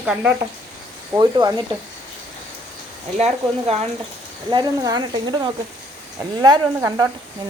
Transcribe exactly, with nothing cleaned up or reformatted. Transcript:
കണ്ടോട്ടെ, പോയിട്ട് വന്നിട്ട് എല്ലാവർക്കും ഒന്ന് കാണട്ടെ, എല്ലാവരും ഒന്ന് കാണട്ടെ. ഇങ്ങോട്ട് നോക്ക്, എല്ലാവരും ഒന്ന് കണ്ടോട്ടെ. നിന്നെ.